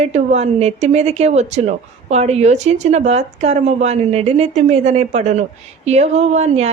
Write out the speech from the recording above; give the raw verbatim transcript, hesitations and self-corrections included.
వాని నెత్తి మీదకే వచ్చును. వాడు యోచించిన బలాత్కారము వాని నడినెత్తి మీదనే పడును. యెహోవా న్యాయ.